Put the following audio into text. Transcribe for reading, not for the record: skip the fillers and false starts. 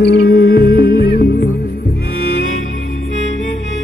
(no speech)